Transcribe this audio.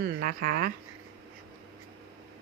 นะคะ